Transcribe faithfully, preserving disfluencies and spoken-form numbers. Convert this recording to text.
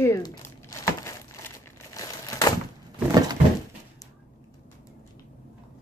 Dude.